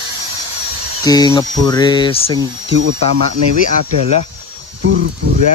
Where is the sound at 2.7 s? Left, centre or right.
Right.